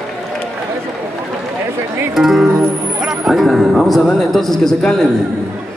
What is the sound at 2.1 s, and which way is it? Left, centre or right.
A man's voice, centre.